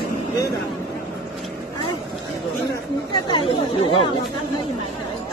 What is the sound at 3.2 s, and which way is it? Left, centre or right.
Speech, left.